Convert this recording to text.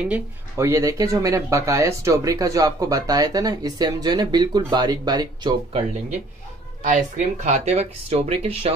और ये देखिए जो मैंने बकाया स्ट्रॉबेरी का जो आपको बताया था ना, इसे हम जो है ना बिल्कुल बारीक बारीक चॉप कर लेंगे। आइसक्रीम खाते वक्त स्ट्रॉबेरी के।